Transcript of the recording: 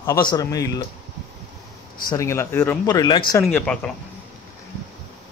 அவசரமே இல்லை, சரிங்களா? இது ரொம்ப ரிலாக்ஸாக நீங்கள் பார்க்கலாம்.